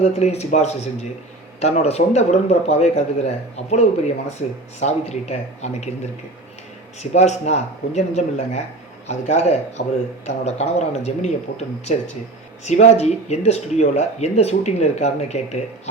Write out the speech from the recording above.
விதத்துலையும் சிபாரிசு செஞ்சு தன்னோட சொந்த உடன்பிறப்பாகவே கருதுகிற அவ்வளவு பெரிய மனசு சாவித்திரிகிட்ட அன்னைக்கு இருந்திருக்கு. சிபாரிசுனா கொஞ்சம் நெஞ்சம் இல்லைங்க. அதுக்காக அவர் தன்னோட கணவரான ஜெமினியை போட்டு நிச்சரித்து சிவாஜி எந்த ஸ்டுடியோவில் எந்த ஷூட்டிங்கில் இருக்காருன்னு கேட்டு.